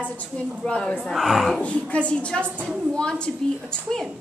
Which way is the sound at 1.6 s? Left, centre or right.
Centre.